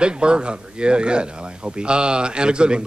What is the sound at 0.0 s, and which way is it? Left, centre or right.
A man's voice, right.